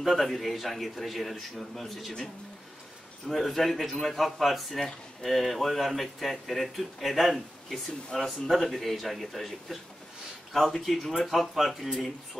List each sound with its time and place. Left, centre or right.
0.0 s speech: centre
3.3 s speech: centre